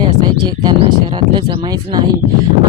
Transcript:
असायचे. त्यांना शहरातलं जमायचं नाही.